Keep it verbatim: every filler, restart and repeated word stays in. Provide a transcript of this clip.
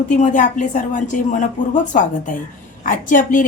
कृतीमध्ये आपले सर्वांचे मनपूर्वक स्वागत आहे. आजची आपली.